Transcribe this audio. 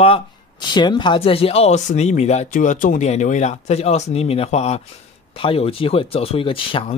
前排这些20厘米的就要重点留意了，这些20厘米的话啊，它有机会走出一个强。